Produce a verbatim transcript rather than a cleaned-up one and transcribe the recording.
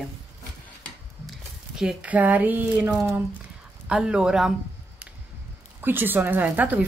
Che carino! Allora, qui ci sono, intanto vi